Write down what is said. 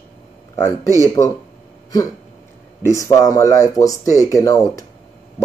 And people, this farmer life was taken out.